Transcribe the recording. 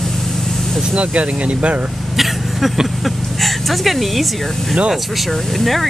It's not getting any better. It doesn't get any easier. No. That's for sure. It never